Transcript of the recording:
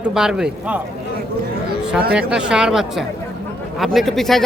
একটু বাড়বে। সাথে একটা ষাঁড় বাচ্চা। আপনি একটু পিছায়।